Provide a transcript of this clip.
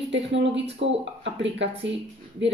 Technologickou aplikaci.